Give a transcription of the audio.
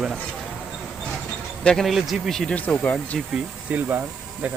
না। দেখেন এগুলো জিপি শিটের চৌকাঠ, জিপি সিলভার। দেখা।